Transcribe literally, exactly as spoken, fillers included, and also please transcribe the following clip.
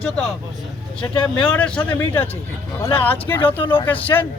হবে, সেটা মেয়রের সাথে মিট আছে। ফলে আজকে যত লোক এসছেন।